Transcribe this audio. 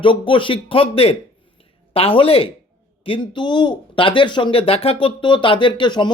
যোগ্য শিক্ষকদের, তাহলে কিন্তু তাদের সঙ্গে দেখা করতো, তাদেরকে।